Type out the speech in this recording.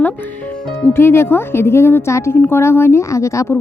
উঠেই দেখো এদিকে কিন্তু চা টিফিন করা হয়নি, আগে কাপড়।